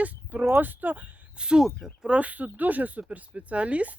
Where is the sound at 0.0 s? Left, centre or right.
Right.